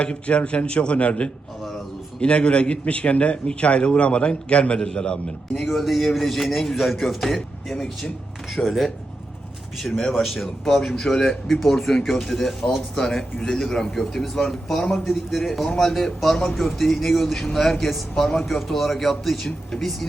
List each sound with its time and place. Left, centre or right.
0.0 s a man's voice: left
5.5 s a man's voice: centre
10.1 s a man's voice: centre